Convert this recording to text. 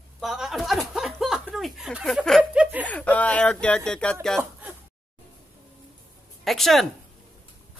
Aduh, aduh, aduh, aduh. Oke, oke, cut, cut. Action.